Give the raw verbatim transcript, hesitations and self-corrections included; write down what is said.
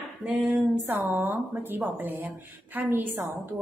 หนึ่ง สอง เมื่อกี้บอกไปแล้ว ถ้ามี สอง ตัว